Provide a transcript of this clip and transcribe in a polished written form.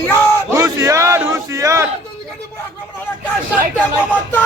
হুঁশিয়ার, হুঁশিয়ার।